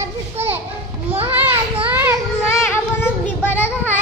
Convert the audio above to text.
তাৰপিছত ক'লে, মহাৰাজ, মহাৰাজ, মই আপোনাক বিপদত।